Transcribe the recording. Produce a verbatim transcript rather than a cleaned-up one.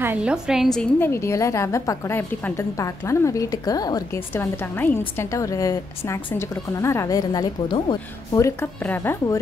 Hello friends, இந்த வீடியோவில் ரவை பக்கோடா எப்படி பண்ணுறதுன்னு பார்க்கலாம். நம்ம வீட்டுக்கு ஒரு கெஸ்ட்டு வந்துட்டாங்கன்னா இன்ஸ்டண்ட்டாக ஒரு ஸ்நாக்ஸ் செஞ்சு கொடுக்கணுன்னா ரவை இருந்தாலே போதும். ஒரு கப் ரவை, ஒரு